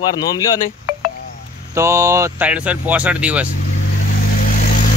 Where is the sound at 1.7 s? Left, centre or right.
Centre.